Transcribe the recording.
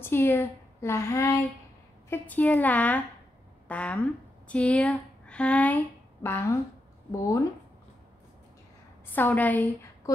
Chia là 2. Phép chia là 8 chia 2 bằng 4. Sau đây, cô